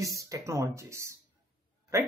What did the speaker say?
Technologies, right?